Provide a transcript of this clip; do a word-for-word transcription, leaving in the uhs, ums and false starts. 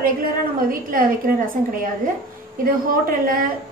ரெகுலராக நம்ம வீட்டில் வைக்கிற ரசம் கிடையாது. இது ஹோட்டலில்.